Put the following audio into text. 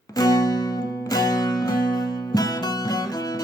(no speech)